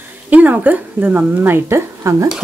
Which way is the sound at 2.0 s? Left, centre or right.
Right.